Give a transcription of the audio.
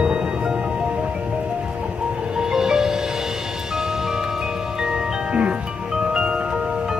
(no speech)